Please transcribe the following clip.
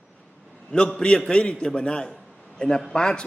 લોકપ્રિય કઈ રીતે બનાય, એના પાંચ.